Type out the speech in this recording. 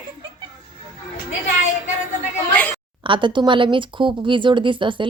आता तुम्हाला मीच खूप विजोड दिसत असेल.